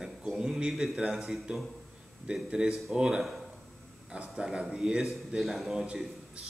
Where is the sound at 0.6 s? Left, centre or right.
Centre.